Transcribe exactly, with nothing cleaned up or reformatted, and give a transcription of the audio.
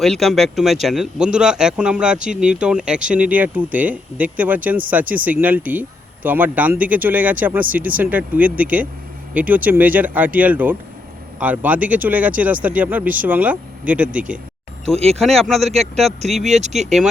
Welcome back to my channel. বন্ধুরা, এখন আমরা আছি new town action area টুতে। দেখতে পাচ্ছেন সাচি সিগন্যালটি। তো আমার ডান দিকে চলে গেছে আপনার city centre two এর দিকে, এটি হচ্ছে মেজর আর্টিয়াল রোড। আর বাঁ দিকে চলে গেছে রাস্তাটি আপনার বিশ্ববাংলা গেটের দিকে। তো এখানে আপনাদেরকে একটা three BHK MI.